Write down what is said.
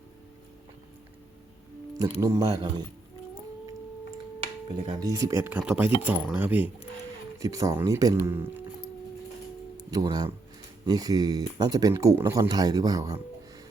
หนึกนุ่มมากครับพี่ เป็นรายการที่ 11ครับ ต่อไป 12 นะครับพี่ 12 นี้เป็น ดูนะครับ นี่คือน่าจะเป็นกุนครไทยหรือเปล่าครับ